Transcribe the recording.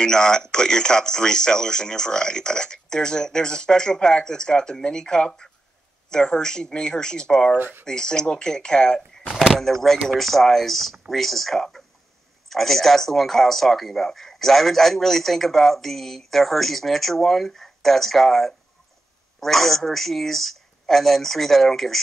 Not put your top three sellers in your variety pack. There's a special pack that's got the mini cup, the Hershey mini Hershey's bar, the single Kit Kat, and then the regular size Reese's cup. I think that's the one Kyle's talking about. Because I didn't really think about the Hershey's miniature one that's got regular Hershey's and then three that I don't give a shit.